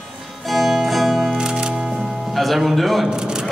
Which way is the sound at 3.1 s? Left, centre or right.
Centre.